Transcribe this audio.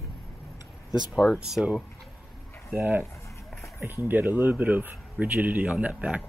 This part so that I can get a little bit of rigidity on that back.